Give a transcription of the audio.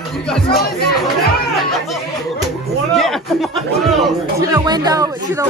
To the window, to the